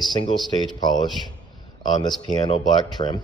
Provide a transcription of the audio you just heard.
Single stage polish on this piano black trim.